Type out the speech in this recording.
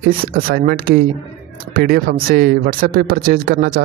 इस असाइनमेंट की PDF हमसे व्हाट्सएप पे परचेज करना चाहते।